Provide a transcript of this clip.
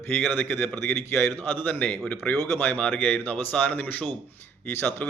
ഭീകരതയ്ക്കെതിരെ പ്രതികരിക്കുകയായിരുന്നു. അത് തന്നെ ഒരു പ്രയോഗമായി മാറുകയായിരുന്നു. അവസാന നിമിഷവും ഈ ശത്രു.